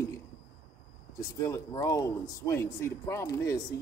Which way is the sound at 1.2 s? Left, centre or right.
Centre.